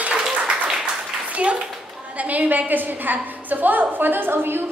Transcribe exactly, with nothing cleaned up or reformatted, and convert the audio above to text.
Skills uh, that many bankers should have. So for, for those of you.